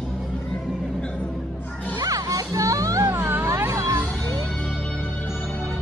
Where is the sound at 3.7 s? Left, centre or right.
Right.